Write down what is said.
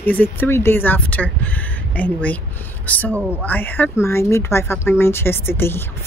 Is it 3 days after? Anyway, so I had my midwife appointment yesterday.